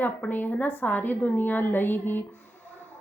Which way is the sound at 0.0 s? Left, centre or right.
Left.